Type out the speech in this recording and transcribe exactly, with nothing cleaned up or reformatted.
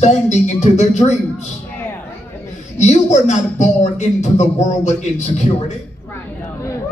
Standing into their dreams. You were not born into the world with insecurity.